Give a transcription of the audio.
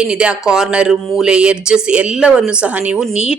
ಏನಿದೆ ಆ ಕಾರ್ನರ್, ಮೂಲೆ, ಎಡ್ಜಸ್ ಎಲ್ಲವನ್ನು ಸಹ ನೀವು ನೀಟ್.